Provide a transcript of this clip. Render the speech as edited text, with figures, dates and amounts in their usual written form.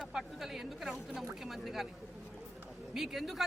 పట్టుదల ఎందుకని అడుగుతున్నా ముఖ్యమంత్రి గారిని, మీకెందుకు?